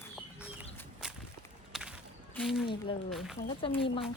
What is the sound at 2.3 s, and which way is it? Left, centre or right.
Speech, centre.